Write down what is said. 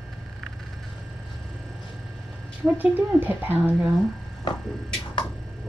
What you doing, Pet Palindrome?